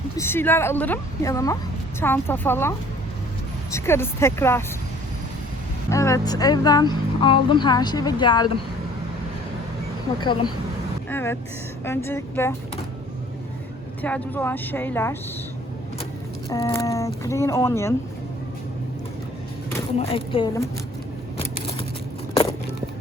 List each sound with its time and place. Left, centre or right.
0.2 s speech: centre
5.9 s speech: centre
10.1 s speech: centre
11.1 s speech: centre
14.0 s speech: centre
16.5 s speech: centre
20.0 s speech: centre
21.3 s a sound: centre